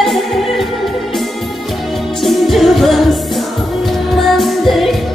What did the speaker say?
진주방석 만들.